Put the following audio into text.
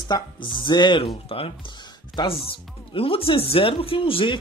Está zero, tá? Tá, eu não vou dizer zero porque um Z.